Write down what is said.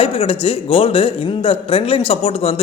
வாய்ப்பு கிடைச்சி கோல்டு இந்த ட்ரெண்ட் லைன் சப்போர்ட்டுக்கு வந்து.